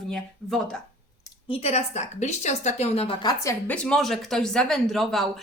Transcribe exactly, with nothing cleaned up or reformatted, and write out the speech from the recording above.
Woda. I teraz tak, byliście ostatnio na wakacjach, być może ktoś zawędrował.